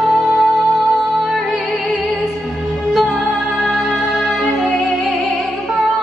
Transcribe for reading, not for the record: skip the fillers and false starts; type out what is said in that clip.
Burning.